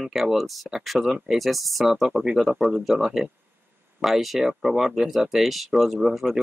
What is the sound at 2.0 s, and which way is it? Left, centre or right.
Speech, centre.